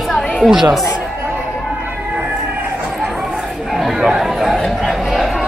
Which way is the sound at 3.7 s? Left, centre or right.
Centre.